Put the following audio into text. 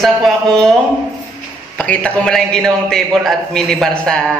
Isa po akong pakita ko mo lang yung ginawang table at minibar sa